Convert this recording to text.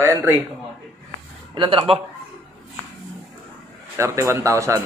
Entry. Ilan tinakbo? 31,000.